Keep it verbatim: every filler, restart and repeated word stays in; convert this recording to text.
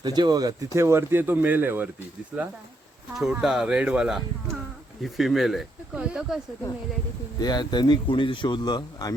त्याचे बघा, तिथे वरती आहे तो मेल आहे, वरती दिसला छोटा रेड वाला, ही फिमेल आहे. कळतं कसं ते मेल आहे ते? ते त्यांनी कुणी शोधलं आम्ही.